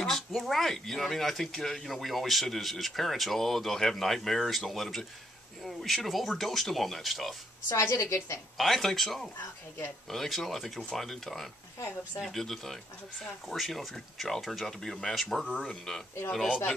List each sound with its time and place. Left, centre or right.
0.0 s speech: centre
7.6 s a woman's voice: left
8.5 s speech: centre